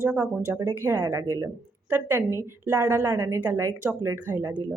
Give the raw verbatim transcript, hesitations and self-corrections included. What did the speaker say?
काकूंच्याकडे खेळायला गेलं. तर त्यांनी लाडालाडाने त्याला एक चॉकलेट खायला दिलं.